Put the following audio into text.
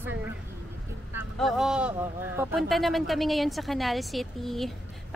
Oo. Papunta naman kami ngayon sa Canal City.